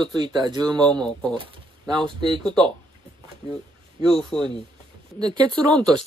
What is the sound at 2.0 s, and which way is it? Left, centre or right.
Speech, centre.